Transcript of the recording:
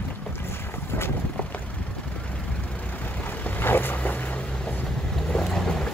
(no speech)